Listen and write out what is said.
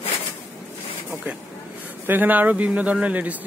ওকে, তো এখানে আরো বিভিন্ন ধরনের লেডিস।